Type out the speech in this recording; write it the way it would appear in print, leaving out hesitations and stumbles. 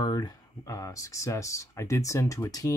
Success. I did send to a team.